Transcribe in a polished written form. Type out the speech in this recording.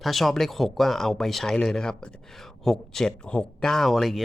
ถ้าชอบเลข 6 ก็เอาไปใช้เลยนะครับ 6 7 6 9 อะไรอย่างเงี้ย